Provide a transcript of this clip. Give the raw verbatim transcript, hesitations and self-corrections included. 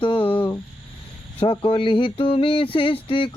সকলই তুমি সৃষ্টি।